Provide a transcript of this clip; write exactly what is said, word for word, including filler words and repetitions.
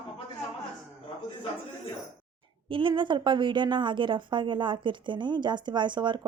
ಇಲ್ಲಿಂದ ಸ್ವಲ್ಪ ವೀಡಿಯೋನ ಹಾಗೆ ರಫ್ ಆಗೆಲ್ಲ ಹಾಕಿರ್ತೇನೆ, ಜಾಸ್ತಿ ವಾಯ್ಸ್ ಓವರ್.